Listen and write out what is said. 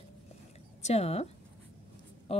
च।